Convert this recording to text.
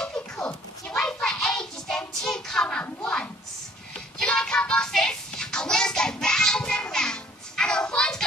Difficult. You wait for ages, then two come at once. You like our buses? Our wheels go round and round. And our horns go